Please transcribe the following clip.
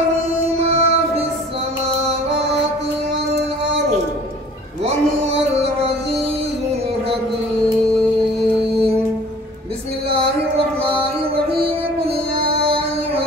ما في السماوات والأرض وهو العزيز الحكيم. بسم الله الرحمن الرحيم. قل يا أيها.